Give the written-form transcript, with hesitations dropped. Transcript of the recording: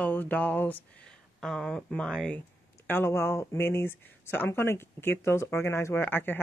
Dolls, my LOL minis. So I'm going to get those organized where I can